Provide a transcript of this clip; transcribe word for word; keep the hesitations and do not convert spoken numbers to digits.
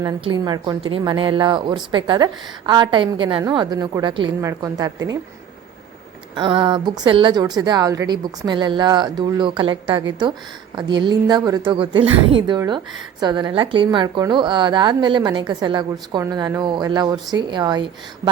ನಾನು ಕ್ಲೀನ್ ಮಾಡ್ಕೊತೀನಿ. ಮನೆಯೆಲ್ಲ ಒರೆಸ್ಬೇಕಾದ್ರೆ ಆ ಟೈಮ್ಗೆ ನಾನು ಅದನ್ನು ಕೂಡ ಕ್ಲೀನ್ ಮಾಡ್ಕೊತಾ ಇರ್ತೀನಿ. ಬುಕ್ಸ್ ಎಲ್ಲ ಜೋಡಿಸಿದೆ ಆಲ್ರೆಡಿ. ಬುಕ್ಸ್ ಮೇಲೆಲ್ಲ ಧೂಳು ಕಲೆಕ್ಟ್ ಆಗಿತ್ತು. ಅದು ಎಲ್ಲಿಂದ ಬರುತ್ತೋ ಗೊತ್ತಿಲ್ಲ ಈ ಧೂಳು. ಸೊ ಅದನ್ನೆಲ್ಲ ಕ್ಲೀನ್ ಮಾಡಿಕೊಂಡು, ಅದಾದಮೇಲೆ ಮನೆ ಕಸ ಎಲ್ಲ ಗುಡಿಸ್ಕೊಂಡು ನಾನು ಎಲ್ಲ ಒರೆಸಿ.